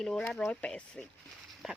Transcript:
โลละ 180 ผัก